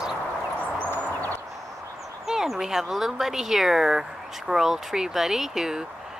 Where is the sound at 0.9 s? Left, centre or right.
Left.